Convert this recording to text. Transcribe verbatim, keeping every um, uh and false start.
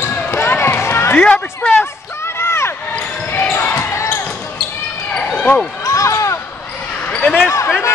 D up Express! Whoa. Finish, finish!